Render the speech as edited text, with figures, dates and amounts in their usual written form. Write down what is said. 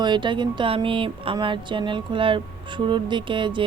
এটা কিন্তু আমি আমার চ্যানেল খোলার শুরুর দিকে যে